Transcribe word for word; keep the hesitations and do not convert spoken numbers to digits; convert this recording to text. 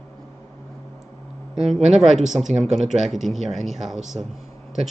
And whenever I do something, I'm gonna drag it in here anyhow, so that